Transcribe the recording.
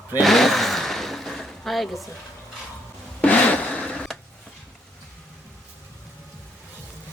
হয়ে গেছে।